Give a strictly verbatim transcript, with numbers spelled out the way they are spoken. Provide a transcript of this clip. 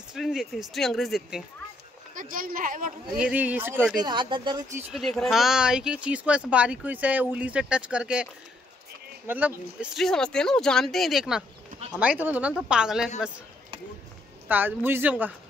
History नहीं देखते, history अंग्रेज देखते हैं। तो जल महल। ये रही ये सिक्योरिटी। हाथ धर धर चीज पे देख रहे हैं। हाँ, एक एक चीज को ऐसे बारीकी से उंगली से टच करके, मतलब हिस्ट्री समझते हैं ना, वो जानते हैं देखना। हमारी तो दोनों तो पागल है बस। ताज म्यूजियम का।